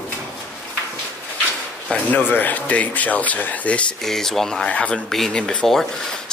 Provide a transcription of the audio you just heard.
Another deep shelter. This is one I haven't been in before.